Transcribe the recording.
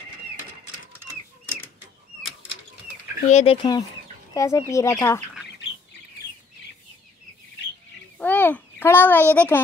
ये देखें कैसे पी रहा था। ओए खड़ा हुआ है, ये देखें।